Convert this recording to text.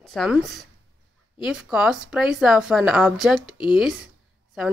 Sums. If cost price of an object is